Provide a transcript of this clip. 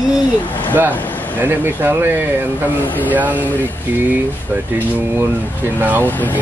Mbah, nek misale enten tiyang mriki badhe nyuwun sinau teng.